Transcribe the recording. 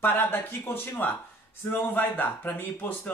Parar daqui e continuar. Senão não vai dar pra mim ir postando.